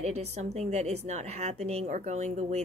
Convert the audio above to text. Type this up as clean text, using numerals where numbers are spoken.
It is something that is not happening or going the way